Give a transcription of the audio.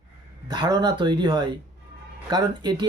ধারণা তৈরি হয়, কারণ এটি।